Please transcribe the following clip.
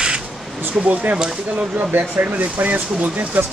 इसको बोलते हैं वर्टिकल, और जो आप बैक साइड में देख पा रहे हैं इसको बोलते हैं।